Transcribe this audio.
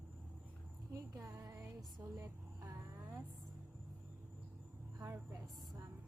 Hey guys, so let us harvest some.